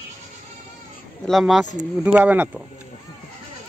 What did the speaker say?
এলা মাছ ডুবাবে না তো।